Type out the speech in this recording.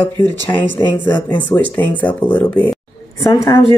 Help you to change things up and switch things up a little bit. Sometimes you